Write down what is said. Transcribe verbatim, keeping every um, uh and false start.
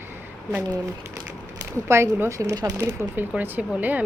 মানে উপায়গুলো, সেগুলো সবগুলি ফুলফিল করেছি বলে।